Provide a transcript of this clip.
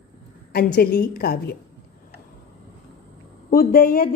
അഞ്ജലി കാവ്യം. ഉദയ.